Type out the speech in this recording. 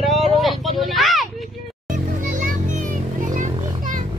Cellphone mo na. Ay! Lalaki! Lalaki siya.